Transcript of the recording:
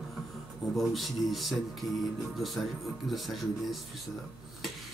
On voit aussi des scènes dans sa jeunesse, tout ça.